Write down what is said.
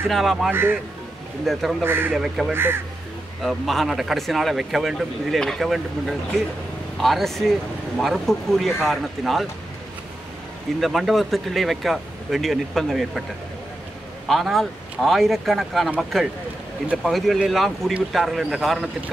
14ஆம் ஆண்டு இந்த திறந்த வழியிலே வைக்க வேண்டும், மகாநாட்டை கடைசி நாளை வைக்க வேண்டும், இதிலே வைக்க வேண்டும் என்றதற்கு அரசு மறுப்பு கூறிய காரணத்தினால் இந்த மண்டபத்துக்குள்ளே வைக்க வேண்டிய நிர்பந்தம் ஏற்பட்டது. ஆனால் ஆயிரக்கணக்கான மக்கள் இந்த பகுதிகளெல்லாம் கூடிவிட்டார்கள் என்ற காரணத்திற்கு.